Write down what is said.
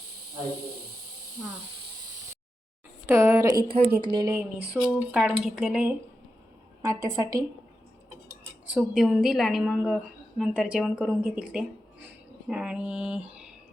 हां, तर इथं घेतलेलं आहे मी सूप काढून घेतलेलं आहे आत्यासाठी. सूप देऊन दिलं आणि मग नंतर जेवण करून घेतील ते. आणि.